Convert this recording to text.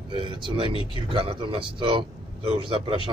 Co najmniej kilka, natomiast to już zapraszam.